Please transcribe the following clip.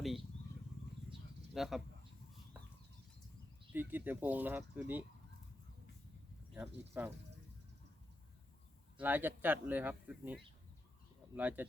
ดี นะครับ พี่กิตติพงศ์นะครับตัวนี้ นะครับอีกฝั่ง ลายจัดๆเลยครับจุดนี้ ลายจัด